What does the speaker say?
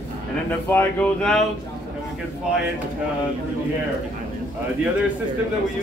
And then the fly goes out, and we can fly it through the air. The other system that we use.